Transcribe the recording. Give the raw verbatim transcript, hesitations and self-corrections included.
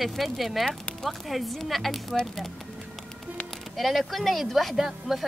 Fête des mères وقت هزينا ألف وردة. رانا كلنا يد واحدة وما.